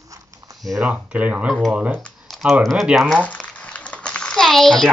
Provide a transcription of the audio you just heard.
Vero? Che lei non le vuole. Allora, noi abbiamo 6.